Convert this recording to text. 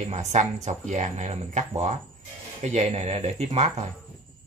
Mà xanh sọc vàng này là mình cắt bỏ. Cái dây này là để tiếp mát thôi.